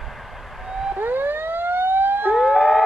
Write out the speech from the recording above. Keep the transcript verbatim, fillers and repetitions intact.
(no speech)